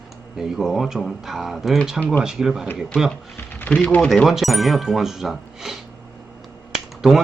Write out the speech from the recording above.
네, 이거 좀 다들 참고하시기를 바라겠고요. 그리고 네 번째 항이에요. 동원수산.